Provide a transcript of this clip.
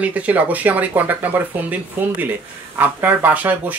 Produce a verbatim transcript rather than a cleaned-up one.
নিতে চাইলে অবশ্যই আমার এই কন্ট্যাক্ট নাম্বারে ফোন দিন। ফোন দিলে আপনার বাসায় বসে।